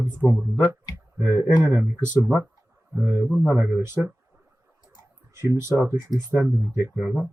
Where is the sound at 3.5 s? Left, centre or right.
Right.